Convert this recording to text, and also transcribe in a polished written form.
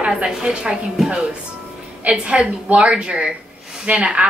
As a hitchhiking post, its head larger than an